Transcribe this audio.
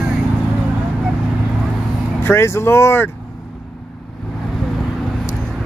Praise the Lord.